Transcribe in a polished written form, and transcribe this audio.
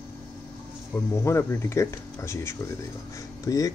और मोहन अपनी टिकट आशीष को दे देगा। तो ये।